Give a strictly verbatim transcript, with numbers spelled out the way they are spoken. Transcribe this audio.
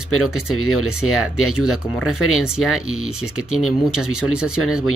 Espero que este video les sea de ayuda como referencia y si es que tiene muchas visualizaciones voy